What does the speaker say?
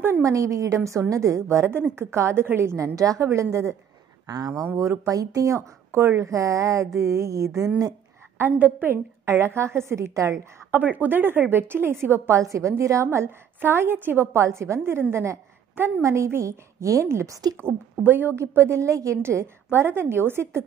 மனைவியிடம் சொன்னது வரதனுக்கு காதுகளில் நன்றாக விழுந்தது. அவன் ஒரு பைத்தியம், கொள்க அது இதுன்னு. அந்த பெண் அழகாக சிரித்தாள். அவள் உதடுகள் வெற்றிலை சிவப்பால் சிவந்திராமல் சாயச் சிவப்பால் சிவந்திருந்தன. தன் மனைவி ஏன் லிப்ஸ்டிக் உபயோகிப்பதில்லை என்று வரதன் யோசித்துக்